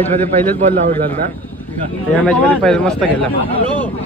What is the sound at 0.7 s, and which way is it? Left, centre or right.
Speech, right.